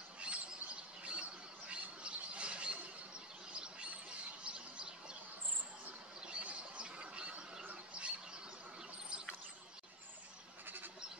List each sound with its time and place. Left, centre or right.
0.2 s bird: right
2.0 s squawk: right
3.5 s bird: right
4.5 s a sound: right
6.2 s squawk: right